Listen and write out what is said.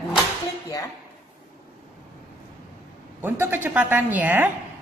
Bunyi klik ya. Untuk kecepatannya,